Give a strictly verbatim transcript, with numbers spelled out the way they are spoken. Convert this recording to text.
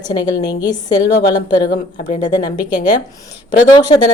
பிரச்சனைகள் நீங்கி செல்வ வளம் பெருகும் அப்படின்றது நம்பிக்கைங்க. பிரதோஷ தின.